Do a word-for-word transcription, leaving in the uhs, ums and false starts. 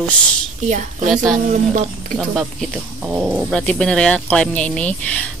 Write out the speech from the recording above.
Iya, kelihatan langsung lembab gitu. Lembab gitu. Oh, berarti bener ya klaimnya ini.